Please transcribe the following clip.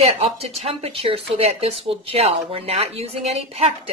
That up to temperature so that this will gel. We're not using any pectin.